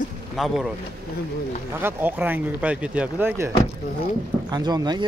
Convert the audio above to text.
Наоборот. Faqat oq rangga ko'payib ketyapti-da, aka. Andijondan.